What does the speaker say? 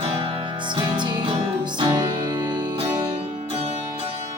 Світі усім.